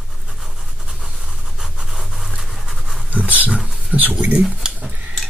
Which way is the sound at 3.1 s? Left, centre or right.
Right.